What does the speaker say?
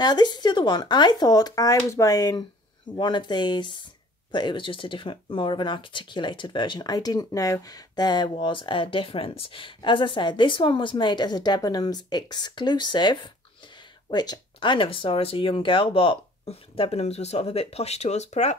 Now this is the other one. I thought I was buying one of these, but it was just a different, more of an articulated version. I didn't know there was a difference. As I said, this one was made as a Debenhams exclusive, which I never saw as a young girl, but Debenhams was sort of a bit posh to us perhaps.